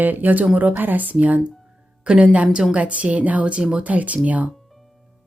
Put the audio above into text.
여종으로 팔았으면 그는 남종같이 나오지 못할지며.